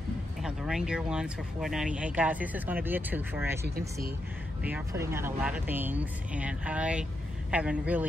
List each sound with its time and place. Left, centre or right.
0.4 s speech: centre
3.6 s speech: right
4.6 s speech: centre